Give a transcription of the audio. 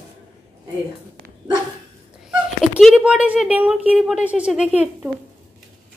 এই দেখো। কি রিপোর্ট এসেছে ডেঙ্গুর? কি রিপোর্ট এসেছে দেখি একটু।